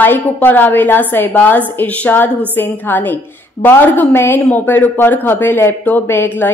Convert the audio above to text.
Bike ઉપર આવેલા શહેબાઝ ઇરશાદ હુસેન ખાને બર્ગમેન મોપેડ ઉપર ખભે લેપટોપ બેગ લઈ.